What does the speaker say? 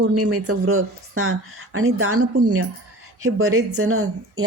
पौर्णिमेचं व्रत, स्नान आणि दानपुण्य हे बरेच जण.